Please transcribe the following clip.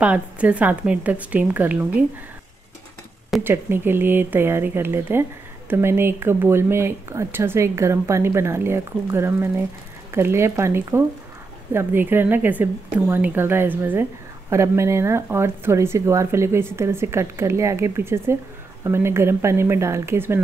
5 से 7 मिनट तक स्टीम कर लूँगी। चटनी के लिए तैयारी कर लेते हैं। तो मैंने एक बोल में अच्छा से एक गर्म पानी बना लिया, खूब गर्म मैंने कर लिया है पानी को। आप देख रहे हैं ना कैसे धुआं निकल रहा है इसमें से। और अब मैंने ना और थोड़ी सी ग्वार फली को इसी तरह से कट कर लिया आगे पीछे से, और मैंने गर्म पानी में डाल के इसमें।